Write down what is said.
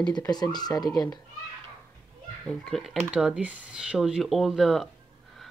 Do the percentage side again. And click enter. This shows you all the